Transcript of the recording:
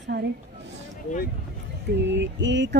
सारे। ते एह्।